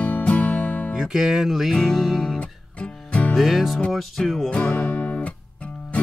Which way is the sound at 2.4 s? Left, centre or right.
Left.